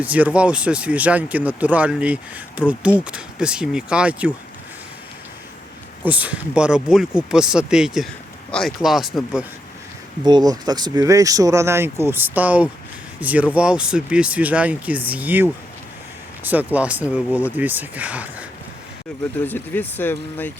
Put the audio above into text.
Зірвав все свіженький, натуральний продукт, без хімікатів. Якусь барабульку посадити. Ай, класно би було. Так собі вийшов раненько, встав, зірвав собі свіженький, з'їв. Все класно би було, дивіться, яке гарне. Друзі, дивіться, на які.